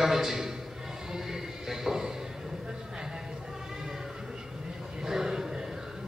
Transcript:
Coming to you. Okay. Thank you. The question I have is that in the Jewish community, I think the